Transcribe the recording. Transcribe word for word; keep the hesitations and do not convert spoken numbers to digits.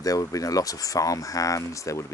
There would have been a lot of farm hands, there would have